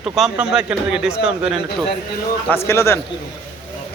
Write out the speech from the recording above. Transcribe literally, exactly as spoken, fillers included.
একটু কম টম রাখেন, ডিসকাউন্ট করেন একটু। পাঁচ কিলো দেন।